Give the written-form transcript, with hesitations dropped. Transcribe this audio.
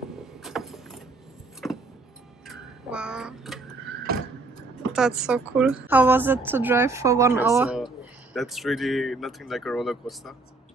Wow, that's so cool. How was it to drive for 1 hour? So that's really nothing like a roller coaster.